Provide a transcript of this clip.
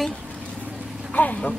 No?